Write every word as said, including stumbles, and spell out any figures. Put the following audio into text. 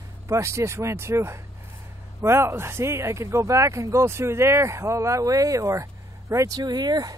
Bus just went through. Well, see, I could go back and go through there all that way, or right through here.